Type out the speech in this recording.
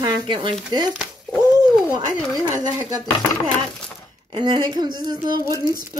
Packet like this. Oh, I didn't realize I had got the 2-pack. And then it comes with this little wooden spoon.